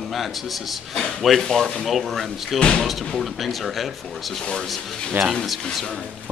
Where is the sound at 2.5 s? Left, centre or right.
Left.